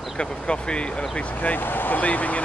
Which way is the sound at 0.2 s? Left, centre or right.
Left.